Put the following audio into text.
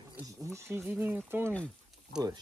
She's eating a thorn bush.